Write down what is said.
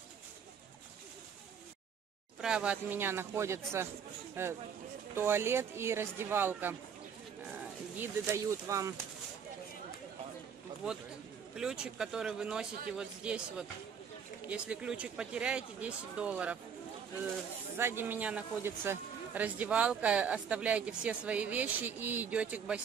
Справа от меня находится туалет и раздевалка. Гиды дают вам вот ключик, который вы носите вот здесь вот. Если ключик потеряете, 10 долларов. Сзади меня находится раздевалка. Оставляете все свои вещи и идете к бассейну.